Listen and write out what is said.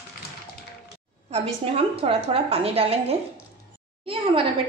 अब इसमें हम थोड़ा थोड़ा पानी डालेंगे। ये हमारा बैटर।